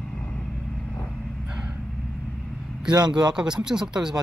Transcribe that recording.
그냥 그 아까 그 3층 석탑에서.